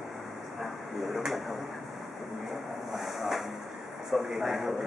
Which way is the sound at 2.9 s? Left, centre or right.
Centre.